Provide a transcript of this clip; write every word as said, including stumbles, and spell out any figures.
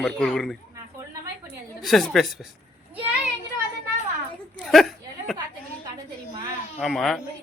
குறுகுறுன்னு. நான் சொன்ன மாதிரி பண்ணி அது. சரி, பேசு பேசு. ஏன் என்கிட்ட வந்து என்னவா? இலவு காத்த கதை தெரியுமா? ஆமாம்.